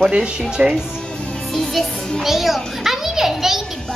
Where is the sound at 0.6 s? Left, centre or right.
Right.